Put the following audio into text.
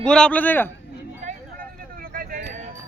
गोरा आपलंच आहे का?